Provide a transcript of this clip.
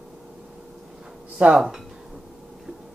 So.